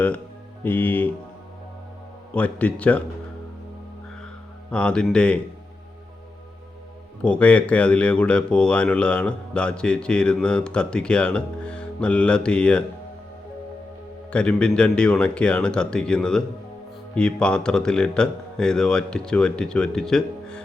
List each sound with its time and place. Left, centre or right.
0.6 s speech: centre
2.3 s speech: centre
4.7 s speech: centre
7.2 s speech: centre
14.3 s speech: centre